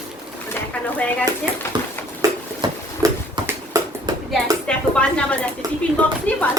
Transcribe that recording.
দেখানো হয়ে গেছে। দেখো বাজনা বাজাচ্ছে, টিফিন বক্স নিয়ে।